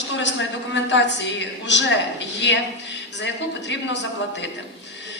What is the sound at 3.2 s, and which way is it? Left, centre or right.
Speech, left.